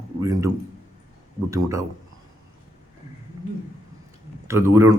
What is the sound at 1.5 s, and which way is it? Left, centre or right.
Speech, centre.